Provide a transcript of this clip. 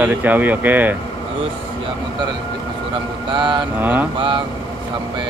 Dari Ciawi, oke. Terus ya muter masuk Rambutan, Bang, sampai